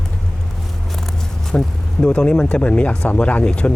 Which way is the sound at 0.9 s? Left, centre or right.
Centre.